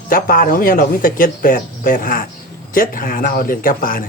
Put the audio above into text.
จับปลาเนี่ยมันมีหยังดอกมีแต่78 85 75นะครับเรื่องจับปลาเนี่ย